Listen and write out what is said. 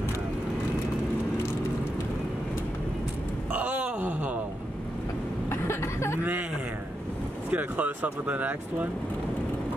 Oh, man. Let's get a close up of the next one.